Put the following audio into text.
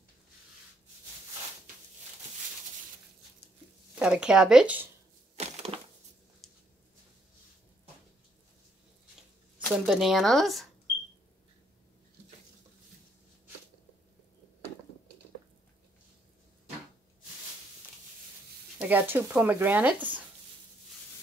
Got a cabbage, some bananas, I got 2 pomegranates.